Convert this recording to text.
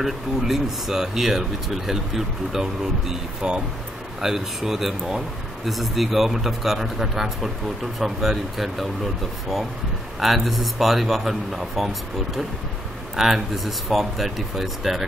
Two links here which will help you to download the form. I will show them all. This is the Government of Karnataka Transport Portal from where you can download the form, and this is Parivahan Forms portal, and this is Form 35's direct.